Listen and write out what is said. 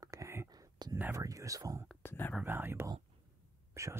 Okay? It's never useful. It's never valuable. Shows